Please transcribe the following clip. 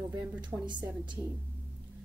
November 2017.